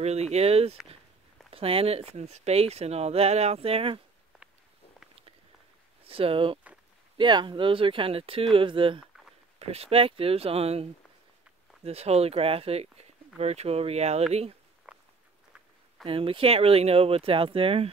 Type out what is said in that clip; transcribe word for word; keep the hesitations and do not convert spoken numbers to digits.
Really is, planets and space and all that out there. So, yeah, those are kind of two of the perspectives on this holographic virtual reality. And we can't really know what's out there.